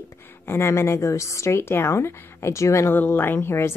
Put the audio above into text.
And I'm going to go straight down. I drew in a little line here as